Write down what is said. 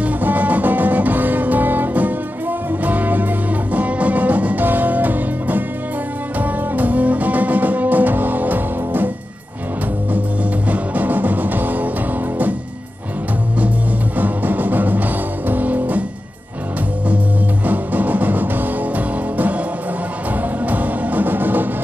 (no speech)